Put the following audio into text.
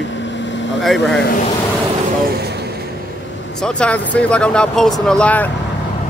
Of Abraham. So sometimes it seems like I'm not posting a lot.